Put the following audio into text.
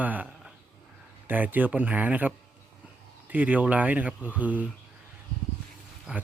แต่เจอปัญหานะครับ ที่เลวร้ายนะครับก็คือ